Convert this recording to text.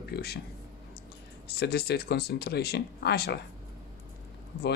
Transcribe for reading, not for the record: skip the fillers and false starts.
Steady state concentration 10.